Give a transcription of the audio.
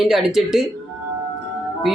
അടിച്ചിട്ട്.